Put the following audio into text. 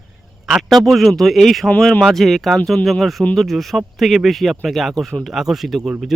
8টা পর্যন্ত এই সময়ের মাঝে কাঞ্চনজঙ্ঘার সৌন্দর্য সব থেকে বেশি আপনাকে আকর্ষিত করবে।